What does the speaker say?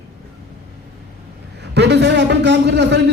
पोटे साहेब, आपण काम करत असताना.